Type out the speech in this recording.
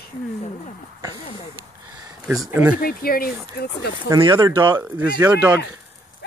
The Great Pyrenees. It looks like a And the other dog is the other dog.